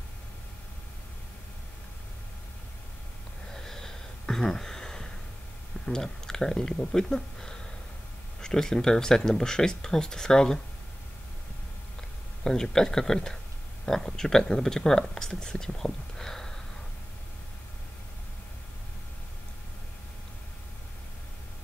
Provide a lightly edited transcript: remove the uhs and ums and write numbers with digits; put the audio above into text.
Да, крайне любопытно. Что если, например, взять на b6 просто сразу? Конь g5 какой-то. А, конь g5, надо быть аккуратным, кстати, с этим ходом.